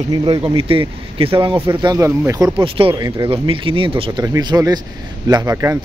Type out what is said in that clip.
Miembros del comité que estaban ofertando al mejor postor entre 2.500 o 3.000 soles las vacantes.